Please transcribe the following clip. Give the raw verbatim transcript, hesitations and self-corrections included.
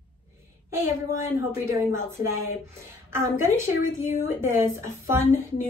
Hey everyone, hope you're doing well today. I'm gonna share with you this fun new